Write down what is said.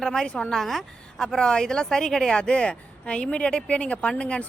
மாதிரி சொன்னாங்க. அப்புறம் இதெல்லாம் சரி கிடையாது, இம்மிடியேட்டாக இப்போ நீங்கள் பண்ணுங்கன்னு.